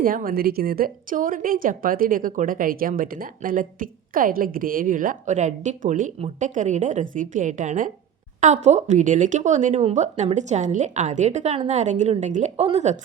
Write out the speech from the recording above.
ഞാൻ വന്നിരിക്കുന്നത് ചോറിന്റെയും ചപ്പാത്തിയുടെയും ഒക്കെ കൂടെ കഴിക്കാൻ പറ്റുന്ന നല്ല തിക്കായിട്ടുള്ള ഗ്രേവിയുള്ള ഒരു അടിപൊളി മുട്ടക്കറിയുടെ റെസിപ്പി ആയിട്ടാണ്. അപ്പോൾ വീഡിയോയിലേക്ക് പോകുന്നതിന് മുമ്പ് നമ്മുടെ ചാനൽ ആദ്യമായിട്ട് കാണുന്ന ആരെങ്കിലും ഉണ്ടെങ്കിൽ ഒന്ന്